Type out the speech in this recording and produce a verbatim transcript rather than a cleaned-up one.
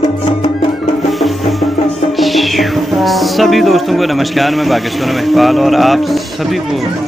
सभी दोस्तों को नमस्कार, मैं बागेश्वर महिपाल और आप सभी को।